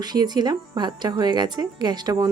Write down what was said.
বসিয়েছিলাম, ভাতটা হয়ে গেছে, গ্যাসটা বন্ধ।